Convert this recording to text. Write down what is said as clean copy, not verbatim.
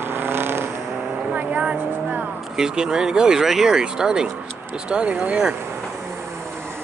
Oh my gosh, Isabel. He's getting ready to go. He's right here. He's starting. He's starting right here.